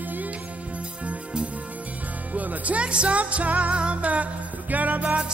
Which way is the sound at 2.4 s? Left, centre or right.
Right.